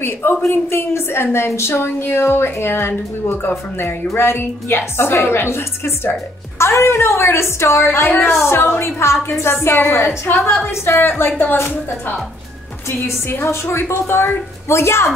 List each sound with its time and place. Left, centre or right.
0.0 s a woman's voice: left
13.5 s speech: left